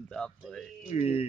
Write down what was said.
Apa?